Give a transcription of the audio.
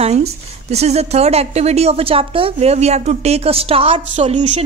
Science. This is the third activity of a chapter where we have to take a starch solution.